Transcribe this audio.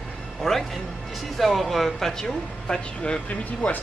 All right, and this is our patio. Primitivo has